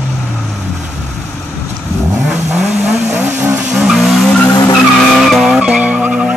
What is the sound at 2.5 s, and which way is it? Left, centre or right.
Vehicle, centre.